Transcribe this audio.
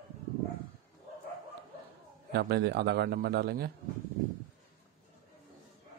यहाँ अपने आधार card number डालेंगे।